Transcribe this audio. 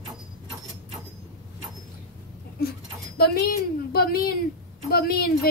But me and.